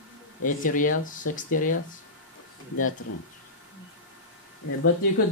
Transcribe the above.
80 riyals, 60 riyals, that range. Yeah, but you could.